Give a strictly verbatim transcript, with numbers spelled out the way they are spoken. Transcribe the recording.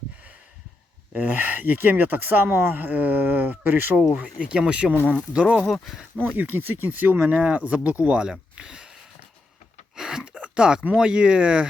Е, яким я так само е, перейшов якимось чином дорогу, ну і в кінці кінців мене заблокували. Так, мої.